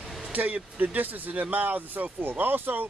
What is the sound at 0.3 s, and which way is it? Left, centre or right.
Speech, right.